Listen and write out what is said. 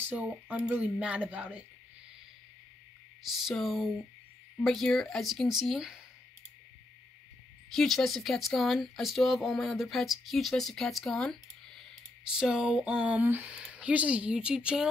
So I'm really mad about it. So right here, as you can see, Huge Festive Cat's gone. I still have all my other pets. Huge Festive Cat's gone. So, here's his YouTube channel.